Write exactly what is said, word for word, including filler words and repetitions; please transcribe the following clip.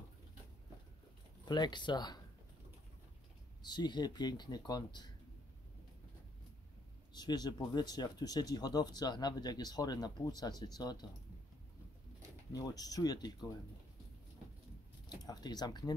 Pleksa. Cichy, piękny kąt. Świeże powietrze, jak tu siedzi hodowca, nawet jak jest chory na płuca czy co, to nie odczuje tych gołębi. A w tych zamkniętych